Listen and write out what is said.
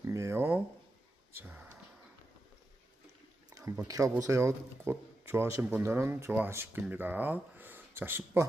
이에요. 자, 한번 키워보세요. 꽃 좋아하시는 분들은 좋아하실 겁니다. 자, 10번.